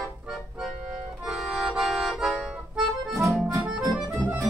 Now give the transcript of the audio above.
(no speech)